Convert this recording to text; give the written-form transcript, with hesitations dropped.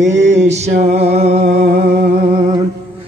शान।